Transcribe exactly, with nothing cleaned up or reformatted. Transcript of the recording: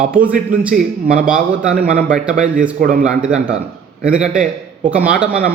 Opposite నుంచి మన భాగోతాన్ని మనం బయట బయలు చేసుకోవడం లాంటిది అంటాను. ఎందుకంటే ఒక మాట మన.